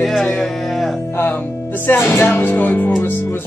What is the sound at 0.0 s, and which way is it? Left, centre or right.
Music, centre.